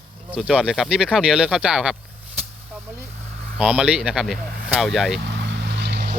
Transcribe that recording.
สุดยอดเลยครับ นี่เป็นข้าวเหนียวหรือข้าวเจ้าครับ ข้าวมะลิ หอมมะลินะครับนี่ข้าวใหญ่